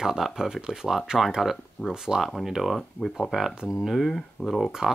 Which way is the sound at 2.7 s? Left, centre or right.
Centre.